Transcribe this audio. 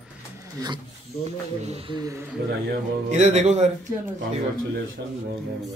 बधाइयाँ बहुत। इधर देखो सर। कॉन्ग्रेचुलेशन, बहुत बहुत।